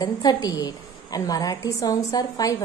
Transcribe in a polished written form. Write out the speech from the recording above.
38 and Marathi songs are 5.